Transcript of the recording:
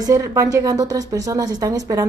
Van llegando otras personas, están esperando.